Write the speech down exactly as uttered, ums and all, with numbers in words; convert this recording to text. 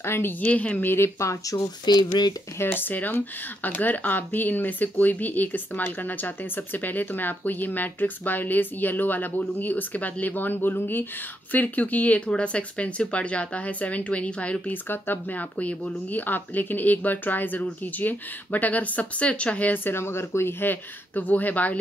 And ये है मेरे पांचों favourite hair serum. अगर आप भी इनमें से कोई भी एक इस्तेमाल करना चाहते हैं, सबसे पहले तो मैं आपको ये मैट्रिक्स बायोलेस येलो वाला बोलूँगी, उसके बाद लिवॉन बोलूँगी, फिर क्योंकि ये थोड़ा सा एक्सपेंसिव पड़ जाता है seven twenty five rupees का, तब मैं आपको ये बोलूँगी आप, लेकिन एक बार ट्राई ज़रूर कीजिए। बट अगर सबसे अच्छा हेयर सीरम अगर कोई है तो वो है बायोलेस।